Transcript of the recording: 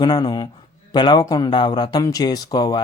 పిలవకుండా వ్రతం చేసుకోవాలి.